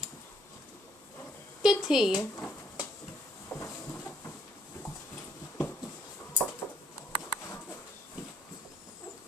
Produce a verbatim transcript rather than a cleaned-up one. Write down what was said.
Good tea.